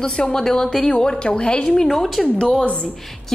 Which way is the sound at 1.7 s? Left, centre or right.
Centre.